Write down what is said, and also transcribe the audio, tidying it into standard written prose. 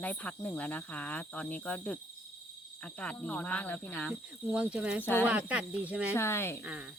ได้พักหนึ่งแล้วนะคะ ตอนนี้ก็ดึก อากาศดีมากแล้วพี่น้ำ ง่วงใช่ไหมเพราะว่าอากาศดีใช่ไหม ใช่ อ่า